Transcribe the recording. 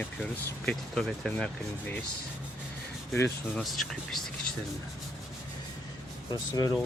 Yapıyoruz. Petito Veteriner Kliniğindeyiz. Görüyorsunuz nasıl çıkıyor pislik içlerinden. Burası böyle.